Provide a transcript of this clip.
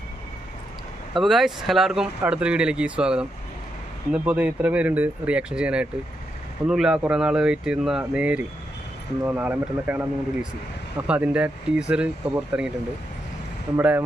അപ്പോൾ ഗായ്സ്, എല്ലാവർക്കും അടുത്തൊരു വീഡിയോയിലേക്ക് സ്വാഗതം. ഇന്നിപ്പോൾ ഇത് ഇത്ര പേരുണ്ട് റിയാക്ഷൻ ചെയ്യാനായിട്ട്. ഒന്നുമില്ല, കുറേ നാൾ വെയിറ്റ് ചെയ്യുന്ന നേര് ഇന്നോ നാളെ മറ്റന്നൊക്കെയാണ് റിലീസ്. അപ്പോൾ അതിന്റെ ടീസർ ഇപ്പോൾ പുറത്തിറങ്ങിയിട്ടുണ്ട്. നമ്മുടെ.